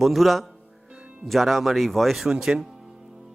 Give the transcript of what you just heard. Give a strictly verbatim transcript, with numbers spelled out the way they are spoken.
বন্ধুরা, যারা আমার এই ভয়েস শুনছেন।